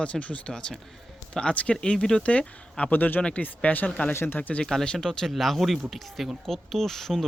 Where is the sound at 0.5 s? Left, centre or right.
Left.